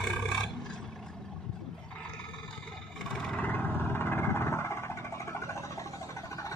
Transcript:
(no speech)